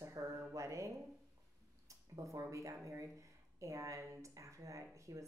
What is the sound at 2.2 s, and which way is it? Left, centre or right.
Speech, right.